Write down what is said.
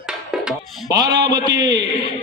Baramati.